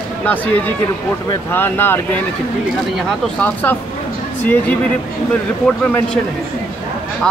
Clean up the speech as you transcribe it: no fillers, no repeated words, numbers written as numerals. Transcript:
ना सीएजी की रिपोर्ट में था, ना आरबीआई ने चिट्ठी लिखा था। यहाँ तो साफ साफ सीएजी भी रिपोर्ट में मेंशन है।